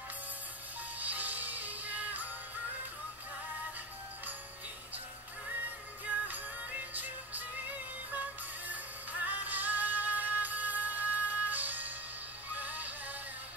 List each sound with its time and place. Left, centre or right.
0.9 s music: right
6.0 s music: right
9.2 s music: right